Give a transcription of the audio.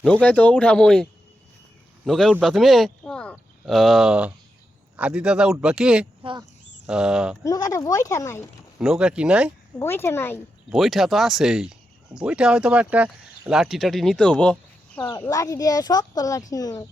নৌকায় তো উঠামই। নৌকায় উঠবা তুমি? হ্যাঁ। আদি দাদা উঠবা কি? হ্যাঁ। নৌকাটা বইঠা নাই। নৌকা কি নাই? বইঠা নাই। বৈঠা তো আছেই, বৈঠা হয়তো বা একটা লাঠি টাঠি নিতে হবো। হ্যাঁ, লাঠি দিয়ে শক্ত লাঠি।